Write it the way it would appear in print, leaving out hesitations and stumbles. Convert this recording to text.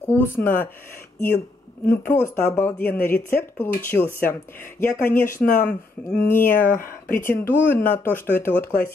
Вкусно и просто обалденный рецепт получился. Я, конечно, не претендую на то, что это вот классический.